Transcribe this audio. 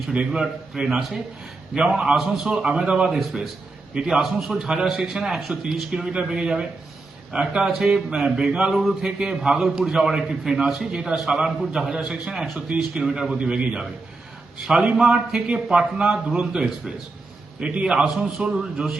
Regular train আছে, যেমন Asansol Ahmedabad express, এটি আসানসোল ঝাঝা সেকশনে 130 কিলোমিটার বেগে যাবে। একটা আছে বেঙ্গালুরু থেকে ভাগলপুর যাওয়ার একটি ট্রেন আছে, যেটা সালানপুর ঝাঝা সেকশনে 130 কিলোমিটার গতিবেগে যাবে। শালিমার থেকে পাটনা দুরন্ত এক্সপ্রেস, এটি আসানসোল যোশী।